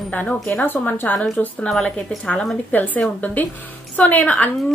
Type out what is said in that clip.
ఉంటాను, ఓకేనా? సో మన ఛానల్ చూస్తున్న వాళ్ళకైతే చాలా మందికి తెలిసే ఉంటుంది. సో నేను అన్ని